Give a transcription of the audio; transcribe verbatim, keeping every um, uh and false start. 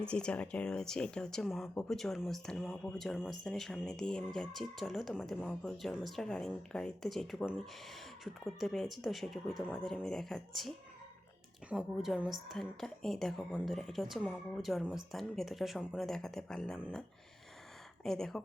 যে জায়গাটা রয়েছে এটা হচ্ছে মহাপ্রভু জন্মস্থান। মহাপ্রভু জন্মস্থানের সামনে দিয়ে আমি যাচ্ছি। চলো তোমাদের মহাপ্রভু জন্মস্থান রানিং গাড়িতে যেটুকু আমি শ্যুট করতে পেরেছি তো সেটুকুই তোমাদের আমি দেখাচ্ছি মহাপ্রভু জন্মস্থানটা। এই দেখো বন্ধুরা, এটা হচ্ছে মহাপ্রভু জন্মস্থান। ভেতরটা সম্পূর্ণ দেখাতে পারলাম না। এই দেখো।